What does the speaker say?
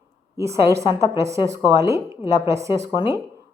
ఈ సైడ్స్ అంతా ప్రెస్ చేసుకోవాలి. ఇలా ప్రెస్ చేసుకొని.